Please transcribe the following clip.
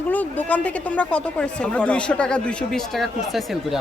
এগুলো দোকান থেকে তোমরা কত করে সেল করো? আমরা 200 টাকা, 220 টাকা খুচরা সেল করি।